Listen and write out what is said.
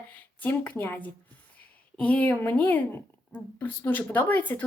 Тім Князів. І мені просто дуже подобається. Тут.